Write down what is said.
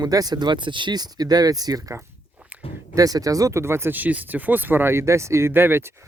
10, 26 і 9 сірка. 10 азоту, 26 фосфора і 10, і 9.